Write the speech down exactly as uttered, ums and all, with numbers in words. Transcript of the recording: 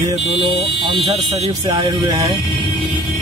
ये दोनों अमझर शरीफ से आए हुए हैं।